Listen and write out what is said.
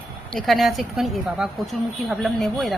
এখানে আছে একটুখানি, এ বাবা কচুরমুখী ভাবলাম নেবো, এ।